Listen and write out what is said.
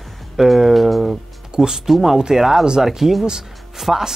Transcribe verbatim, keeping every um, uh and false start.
uh, costuma alterar os arquivos, faz.